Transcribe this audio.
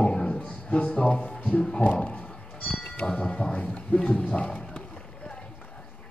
Mit Christoph Tilkorn, Reiterverein Hüttental.